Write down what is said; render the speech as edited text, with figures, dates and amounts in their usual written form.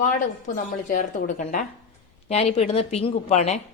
ഒരുപാട് ഉപ്പ് നമ്മൾ ചേർത്ത് കൊടുക്കണ്ട. ഞാനിപ്പോൾ ഇടുന്നത് പിങ്ക് ഉപ്പാണേ.